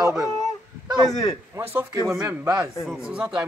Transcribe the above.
Ou menm. Mesye. Mwen sof ke mwen menm, baz, sou zantray.